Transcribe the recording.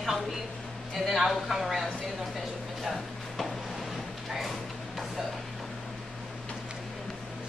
Help you, and then I will come around as soon as I'm finished with Michelle. All right, so.